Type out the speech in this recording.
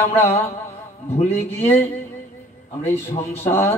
আমরা ভুলে গিয়ে আমরা এই সংসার।